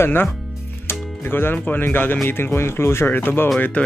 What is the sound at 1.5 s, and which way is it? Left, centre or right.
Speech, left.